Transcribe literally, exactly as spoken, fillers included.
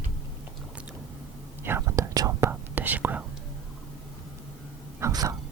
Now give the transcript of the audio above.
여러분들 좋은 밤 되시고요. 항상.